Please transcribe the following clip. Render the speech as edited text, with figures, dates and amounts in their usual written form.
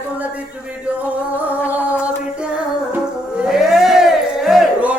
తిట్టు బిడ్డో బిడ్డ.